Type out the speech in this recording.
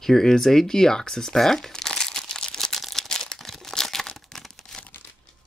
Here is a Deoxys pack.